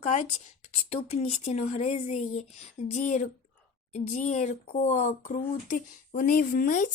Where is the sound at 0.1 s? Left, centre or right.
Left.